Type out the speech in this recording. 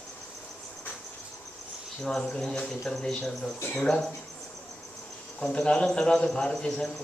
శివ అనుగ్రహం చేత ఇతర దేశాల్లో కూడా కొంతకాలం తర్వాత భారతదేశానికి.